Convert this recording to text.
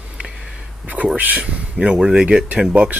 Of course, you know, what do they get? $10?